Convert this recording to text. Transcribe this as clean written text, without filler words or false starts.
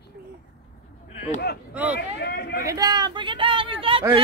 Oh, bring it down, bring it down. You got Hey.